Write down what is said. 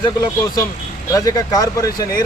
రజకుల కోసం రజక కార్పొరేషన్.